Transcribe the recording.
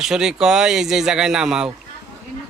শাশুড়ি কয় এই যে জায়গায় নামাও।